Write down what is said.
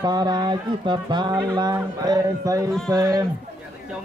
Parājitapālaṃ desesi.